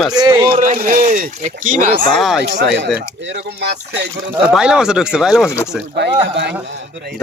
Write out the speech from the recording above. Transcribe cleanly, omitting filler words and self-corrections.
মাছ। কি মাছ? ভাই সাইদে। এরকম মাছ এই পর্যন্ত। বাইলা মাছ ঢুকছে, বাইলা মাছ ঢুকছে।